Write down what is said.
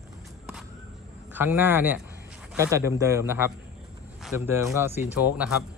ข้างหน้าเนี่ยก็จะเดิมๆนะครับ เดิมๆก็ซีลโช้คนะครับ